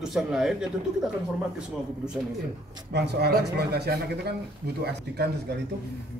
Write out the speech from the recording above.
Keputusan lain, ya tentu kita akan hormati semua keputusan itu. Bang, soal eksploitasi anak itu kan butuh astikan segala itu.